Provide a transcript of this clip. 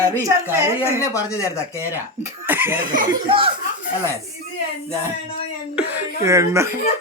കറി തന്നെ പറഞ്ഞു തരുന്ന കേര അല്ലേ? എണ്ണ.